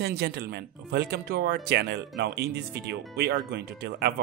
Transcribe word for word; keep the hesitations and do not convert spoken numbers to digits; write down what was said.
And gentlemen, welcome to our channel. Now in this video we are going to tell about